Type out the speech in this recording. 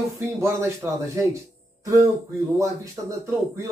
Eu fui embora na estrada, gente, tranquilo, uma vista tranquila.